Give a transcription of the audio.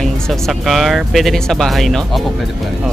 So, sa car, pwede rin sa bahay, no? Opo, pwede po rin.